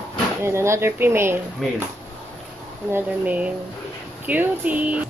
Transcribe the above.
And another female. Male. Another male. Cutie!